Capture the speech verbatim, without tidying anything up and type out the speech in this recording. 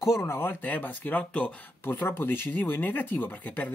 Ancora una volta è Baschirotto purtroppo decisivo in negativo, perché perde.